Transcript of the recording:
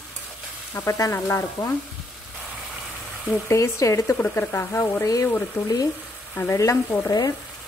அப்போ தான் நல்லாயிருக்கும். இது டேஸ்ட்டை எடுத்து கொடுக்கறக்காக ஒரே ஒரு துளி வெல்லம் போடுறேன்.